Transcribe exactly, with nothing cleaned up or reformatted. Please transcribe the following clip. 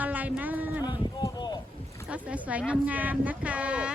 อะไรนะนี่ ก็สวยๆ งามๆนะคะ